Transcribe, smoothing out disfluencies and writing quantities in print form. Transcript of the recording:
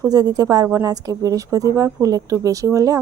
পুজো দিতে পারবো না, আজকে বৃহস্পতিবার, ফুল একটু বেশি হলে।